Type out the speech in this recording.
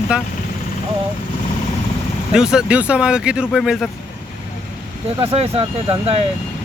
आता हो. दिवसामागं किती रुपये मिळतात? ते कसं आहे सर, ते धंदा आहे.